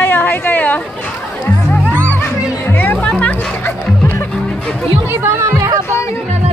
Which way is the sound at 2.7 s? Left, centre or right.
Left.